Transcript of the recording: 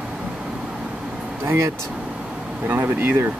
Dang it. They don't have it either.